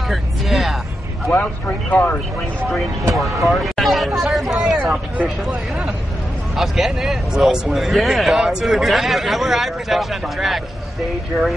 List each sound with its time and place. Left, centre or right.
0.1 s music: centre
1.3 s speech: centre
3.2 s a man's voice: centre